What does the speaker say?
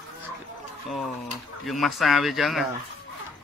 អូយើងម៉ាស្សាវាអញ្ចឹង។